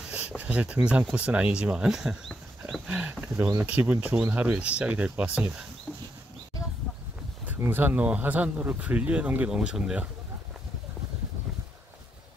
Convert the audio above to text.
사실 등산 코스는 아니지만 그래도 오늘 기분 좋은 하루의 시작이 될 것 같습니다. 등산로와 하산로를 분리해 놓은 게 너무 좋네요.